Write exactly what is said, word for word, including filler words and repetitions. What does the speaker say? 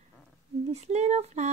This little flower.